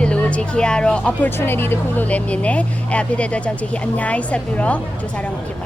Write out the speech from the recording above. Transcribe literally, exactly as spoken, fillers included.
လို့ J K ကတော့ opportunity တစ်ခုလို့လည်းမြင်တယ်။အဲဒါဖြစ်တဲ့အတွက်ကြောင့် J K အများကြီးဆက်ပြီးတော့စူးစမ်းတော့မှာဖြစ်ပါ။